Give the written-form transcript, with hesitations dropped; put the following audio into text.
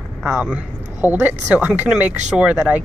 hold it. So I'm going to make sure that I